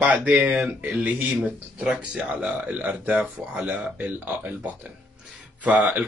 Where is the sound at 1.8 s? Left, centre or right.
Centre.